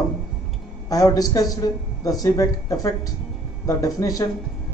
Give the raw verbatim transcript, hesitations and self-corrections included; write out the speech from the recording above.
I have discussed the Seebeck effect, the definition.